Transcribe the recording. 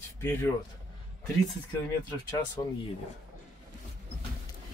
Вперед. 30 км в час он едет.